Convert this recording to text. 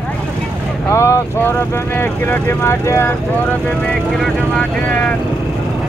100 रुपए में 1 किलो टमाटर, 100 रुपए में 1 किलो टमाटर।